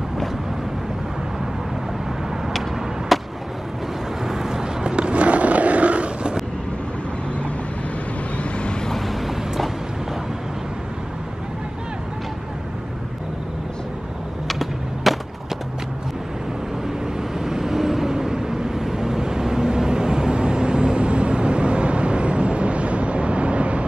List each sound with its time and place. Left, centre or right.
3.1 s a sound: centre
4.3 s vehicle: centre
4.8 s a sound: right
8.9 s vehicle: centre
14.5 s skateboard: centre
17.2 s vehicle: centre; by 23.9 s right